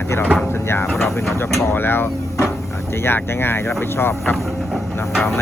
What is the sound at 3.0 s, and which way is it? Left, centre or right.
Speech, left.